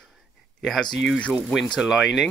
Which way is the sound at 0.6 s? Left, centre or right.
Centre.